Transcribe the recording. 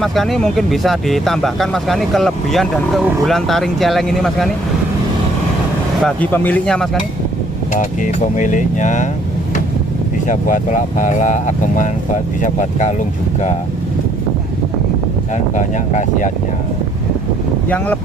Mas Kani mungkin bisa ditambahkan Mas Kani kelebihan dan keunggulan taring celeng ini Mas Kani bagi pemiliknya Mas Kani. Bagi pemiliknya bisa buat tolak bala, ageman, bisa buat kalung juga, dan banyak khasiatnya. Yang